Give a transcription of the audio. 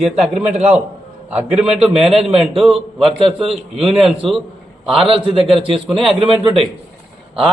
చేస్తే అగ్రిమెంట్ కావు. Agreement management versus unions RLC దగ్గర చేసుకునే అగ్రిమెంట్లు ఉంటాయి.